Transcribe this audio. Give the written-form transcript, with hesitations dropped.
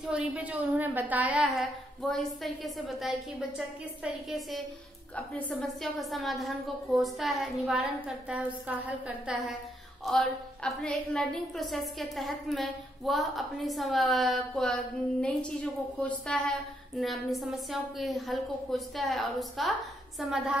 Theory में जो उन्होंने बताया है वो इस तरीके से बताया कि बच्चा किस तरीके से अपनी समस्या का समाधान को खोजता है, निवारण करता है, उसका हल करता है और अपने एक लर्निंग प्रोसेस के तहत में वह अपनी नई चीजों को खोजता है, अपनी समस्याओं के हल को खोजता है और उसका समाधान।